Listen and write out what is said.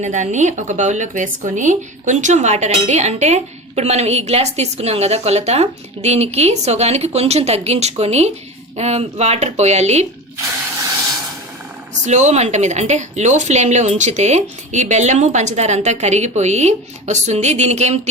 దాన్ని ఒక బౌల్లోకి వేసుకొని కొంచెం వాటర్ అండి, అంటే ఇప్పుడు మనం ఈ గ్లాస్ తీసుకున్నాం కదా కొలత, దీనికి సొగానికి కొంచెం తగ్గించుకొని వాటర్ పోయాలి. స్లో మంట మీద అంటే లో ఫ్లేమ్లో ఉంచితే ఈ బెల్లము పంచదార అంతా కరిగిపోయి వస్తుంది. దీనికి ఏం